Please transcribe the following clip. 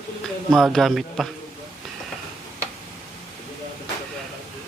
Mga gamit pa.